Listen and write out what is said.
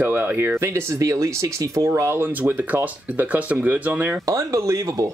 Out here. I think this is the Elite 64 Rollins with the custom goods on there. Unbelievable.